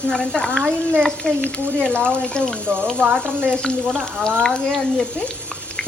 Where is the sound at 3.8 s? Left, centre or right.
Right.